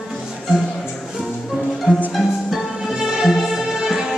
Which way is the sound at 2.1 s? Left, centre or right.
Centre.